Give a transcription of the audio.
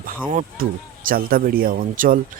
ভাঙড় টু চালতাবেড়িয়া অঞ্চল।